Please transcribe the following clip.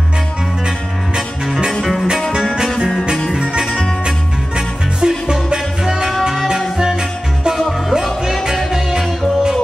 Si tú pensaras en todo lo que te digo.